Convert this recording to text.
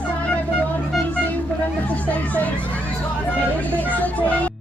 Time, everyone, please do remember to stay safe. It is a bit slippy.